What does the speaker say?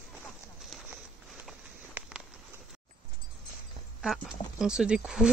Ah, on se découvre.